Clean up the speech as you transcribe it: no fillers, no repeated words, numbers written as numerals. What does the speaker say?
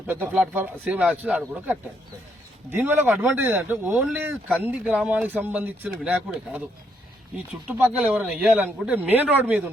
పెద్ద platform same as ఆడ కూడా కట్టారు. దీనివల్ల ఒక అడ్వాంటేజ్ అంటే ఓన్లీ కంది గ్రామానికి సంబంధించిన వినాయకుడే కాదు, ఈ చుట్టుపక్కల ఎవరైనా వేయాలనుకుంటే మెయిన్ రోడ్ మీద.